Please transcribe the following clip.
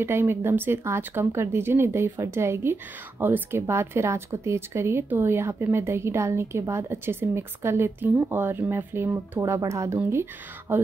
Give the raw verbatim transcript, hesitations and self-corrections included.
Time एकदम से आंच कम कर दीजिए, नहीं दही फट जाएगी। और उसके बाद फिर आंच को तेज़ करिए। तो यहाँ पे मैं दही डालने के बाद अच्छे से मिक्स कर लेती हूँ और मैं फ्लेम अब थोड़ा बढ़ा दूँगी। और।